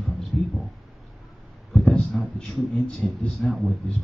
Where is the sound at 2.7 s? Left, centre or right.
Centre.